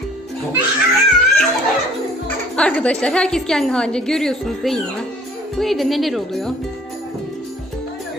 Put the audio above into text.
Arkadaşlar, herkes kendi halince, görüyorsunuz değil mi? Bu evde neler oluyor?